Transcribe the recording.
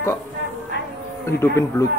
Kok hidupin Bluetooth?